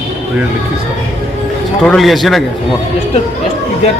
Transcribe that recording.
ಹೇಳಲಿಕ್ಕೆ ಇಷ್ಟ. ಟೋಟಲ್ ಎಷ್ಟು ಜನಕ್ಕೆ ಸುಮಾರು? ಎಷ್ಟು ವಿದ್ಯಾರ್ಥಿ?